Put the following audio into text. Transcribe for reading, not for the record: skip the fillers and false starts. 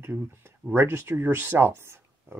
to register yourself.